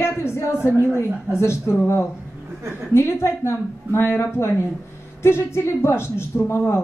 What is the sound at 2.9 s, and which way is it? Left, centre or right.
Speech, left.